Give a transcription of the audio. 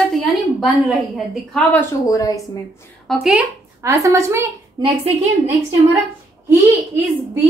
यानी बन रही है, दिखावा शो हो रहा है इसमें। ओके, आया समझ में? नेक्स्ट देखिए, नेक्स्ट हमारा he is.